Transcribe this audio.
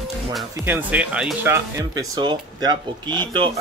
Bueno, fíjense, ahí ya empezó de a poquito.